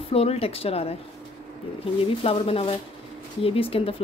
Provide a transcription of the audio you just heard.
Floral texture आ रहा है। ये देखें, ये भी फ्लावर बना हुआ है, ये भी इसके अंदर।